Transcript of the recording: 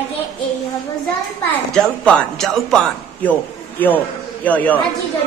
এই হ'ব জলপান। জলপান, জলপান, yo yo yo yo. আজি।